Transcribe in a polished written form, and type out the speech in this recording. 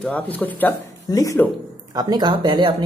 तो आप इसको चुपचाप लिख लो। आपने कहा पहले आपने।